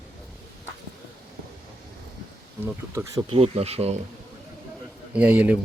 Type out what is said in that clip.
Ну, тут так все плотно, що я еле.